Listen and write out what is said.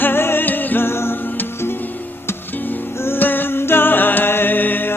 Heaven, and I.